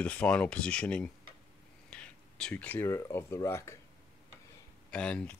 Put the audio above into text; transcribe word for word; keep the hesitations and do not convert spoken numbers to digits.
The final positioning to clear it of the rack, and